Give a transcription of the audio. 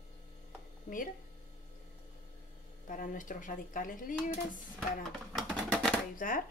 Mira, para nuestros radicales libres, para ayudar.